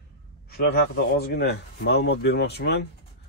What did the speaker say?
Shular haqida ozgina ma'lumot bermoqchiman.